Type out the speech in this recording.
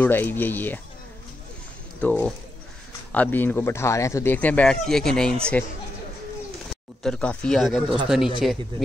उड़ाई हुई है ये, तो अभी इनको बैठा रहे हैं, तो देखते हैं बैठती है कि नहीं इनसे। कबूतर काफ़ी आ गए दोस्तों नीचे।